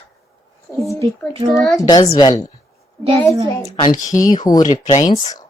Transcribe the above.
His betrothed does well, does well. And he who refrains.